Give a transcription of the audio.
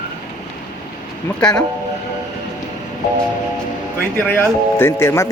Magkano? 20 real. 20.